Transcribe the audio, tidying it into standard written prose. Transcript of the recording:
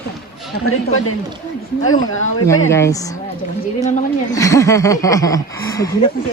Napalit pa din. Ay, mag-aaway pa Yan guys. Jili na naman yan.